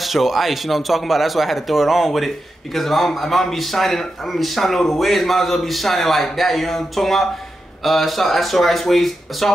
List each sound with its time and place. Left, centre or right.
0.0 s speech: centre